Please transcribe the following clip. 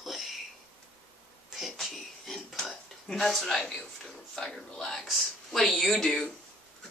Play, pitchy, and put. That's what I do to fucking relax. What do you do?